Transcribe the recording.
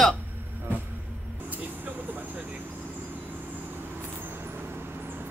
이 수평부터 맞춰야 돼.